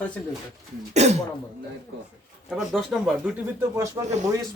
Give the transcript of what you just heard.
6 centimetre. ক নম্বর। এবার 10 নম্বর, দুটি বৃত্ত পরস্পরকে বহিঃ।